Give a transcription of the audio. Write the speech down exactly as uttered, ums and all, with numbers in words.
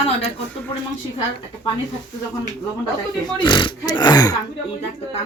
কত পরিমাণ শিখার একটা পানি থাকতে যখন লবণটা দেখে।